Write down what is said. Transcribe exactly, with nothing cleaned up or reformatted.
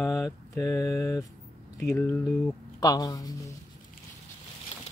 Te Filukano.